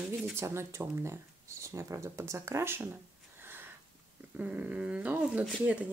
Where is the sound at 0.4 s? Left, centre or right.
Right.